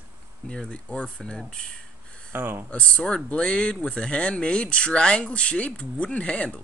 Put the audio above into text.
Near the orphanage. Oh. A sword blade with a handmade triangle-shaped wooden handle.